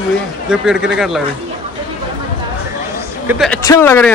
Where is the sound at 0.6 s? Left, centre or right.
Centre.